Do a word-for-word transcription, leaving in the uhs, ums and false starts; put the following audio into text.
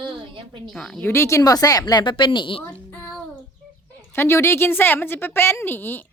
อยังเป็นหนี อ่ะอยู่ดีกินบ่แซ่บแล่นไปเป็นหนี อดเอา คันอยู่ดีกินแซ่บมันสิไปเป็นหนี